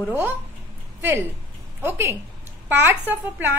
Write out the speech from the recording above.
Chlorophyll. Okay. Parts of a plant.